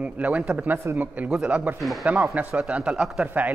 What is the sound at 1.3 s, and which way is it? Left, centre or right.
Speech, centre.